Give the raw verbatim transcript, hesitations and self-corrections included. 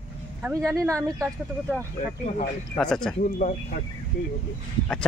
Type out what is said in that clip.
আমি জানি না, আমি কাজ করতে করতে হাঁপিয়ে গেছি। আচ্ছা আচ্ছা। ঝুল থাকতেই হবে। আচ্ছা।